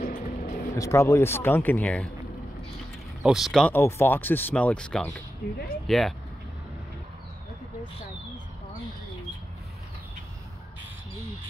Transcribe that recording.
There's probably a skunk in here. Oh, skunk. Oh, foxes smell like skunk. Do they? Yeah. Look at this guy. He's hungry.